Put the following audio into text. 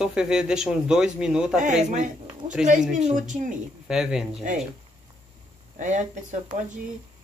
Ferver, deixa uns 2 minutos a 3 minutos. Uns 3 minutinhos mesmo. Fervendo, gente. É. Aí a pessoa pode.